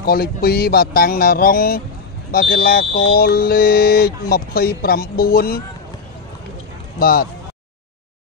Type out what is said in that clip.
ករលេខ2បាទតាំងណារុងបាទកីឡាករលេខ29បាទ។